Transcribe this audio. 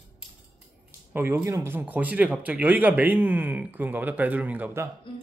여기는 무슨 거실에 갑자기 여기가 메인 그건가 보다. Bedroom인가 보다.